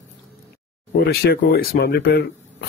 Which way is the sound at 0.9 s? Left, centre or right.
Left.